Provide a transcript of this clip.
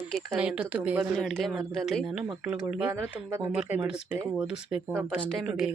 Night ಹೊತ್ತು ಬೇಗನೆ ಅಡುಗೆ ಮಾಡಿಬಿಡ್ತೀನಿ ನಾನು. ಮಕ್ಳುಗಳಿಗೆ ಹೋಮ್ವರ್ಕ್ ಮಾಡಿಸ್ಬೇಕು, ಓದಿಸ್ಬೇಕು ಅಂತ ಅಂದ್ಬಿಟ್ಟು ಬೇಗ.